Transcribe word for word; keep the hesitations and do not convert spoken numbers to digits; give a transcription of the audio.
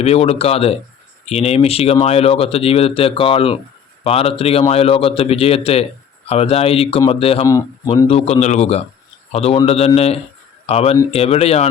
ചെവി കൊടുക്കാതെ ഈ നൈമിഷികമായ ലോകത്തെ ജീവിതത്തേക്കാൾ പാരത്രികമായ ലോകത്തെ വിജയത്തെ അതായിരിക്കും അദ്ദേഹം മുൻതൂക്കം നൽകുക. അതുകൊണ്ട് തന്നെ അവൻ എവിടെയാണ്.